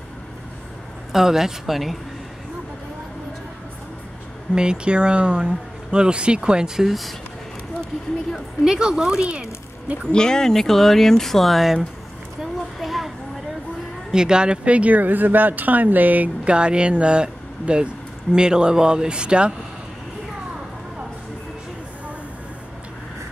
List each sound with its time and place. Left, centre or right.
1.1 s speech: centre
4.6 s speech: centre
6.9 s speech: centre
8.6 s speech: centre
10.0 s speech: centre
12.4 s a sound: centre
14.1 s speech: centre; by 16.3 s right
16.4 s speech: centre